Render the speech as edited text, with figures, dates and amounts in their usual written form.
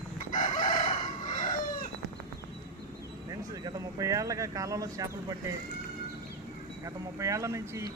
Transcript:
Friends, గత 30 ఏళ్ళగా కాలంలో చేపలు పట్టే గత 30 ఏళ్ల నుంచి.